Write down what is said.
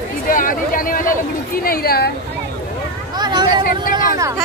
जो आगे जाने वाला लोग रुक ही नहीं रहा है।